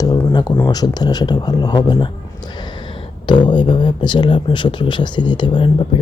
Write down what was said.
পারবে না, কোনো ওষুধ দ্বারা সেটা ভালো হবে না। তো এইভাবে আপনি চাইলে আপনার শত্রুকে শাস্তি দিতে পারেন বা।